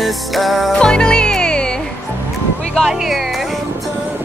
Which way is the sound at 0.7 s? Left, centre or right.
Centre.